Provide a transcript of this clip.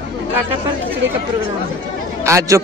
कांटा पर खिचड़ी का प्रोग्राम है। आज जो।